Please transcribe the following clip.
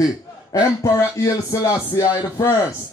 Emperor Haile Selassie I the First.